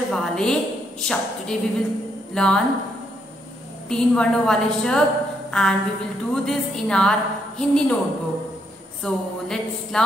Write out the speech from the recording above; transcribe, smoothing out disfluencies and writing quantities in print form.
वाले शब्द। Today we will learn तीन वर्णों वाले शब्द and we will do this in our Hindi notebook. So let's learn.